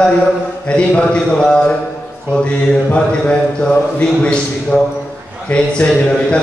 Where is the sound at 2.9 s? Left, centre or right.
Centre.